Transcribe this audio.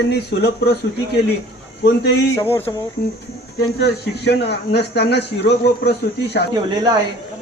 त्यांनी सुलभ प्रसूती केली. कोणतेही समोर समोर. त्यांचं शिक्षण नसताना शिरोग व प्रसूती ठेवलेलं आहे.